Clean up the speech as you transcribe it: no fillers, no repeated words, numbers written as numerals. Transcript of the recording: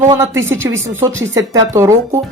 1865 року.